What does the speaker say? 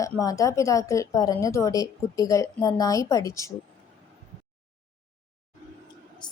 മാതാപിതാക്കൾ പറഞ്ഞതോടെ കുട്ടികൾ നന്നായി പഠിച്ചു.